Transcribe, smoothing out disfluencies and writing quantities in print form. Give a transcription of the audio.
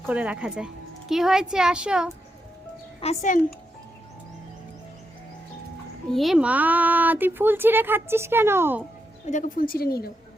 করে রাখা যায়। কি হয়েছে? আসো, আসেন। এ মা, তুই ফুল ছিঁড়ে খাচ্ছিস কেন? ওই দেখো ফুল ছিঁড়ে নিল।